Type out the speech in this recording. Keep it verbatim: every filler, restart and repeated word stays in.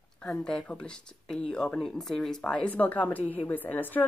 And they published the Auburn Newton series by Isobelle Carmody, who is an Australian.